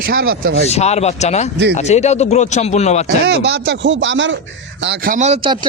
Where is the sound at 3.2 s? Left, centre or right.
Right.